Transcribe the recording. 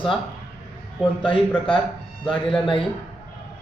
असा कोणताही प्रकार झालेला नाही.